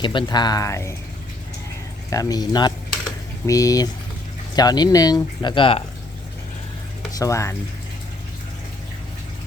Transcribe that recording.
Cable tie ก็มีน็อต มี เจาะนิดนึง แล้วก็ สว่าน